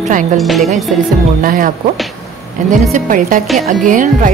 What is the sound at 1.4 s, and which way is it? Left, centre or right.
Speech, right.